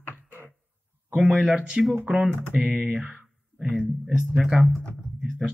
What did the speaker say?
Como el archivo cron, este de acá, este.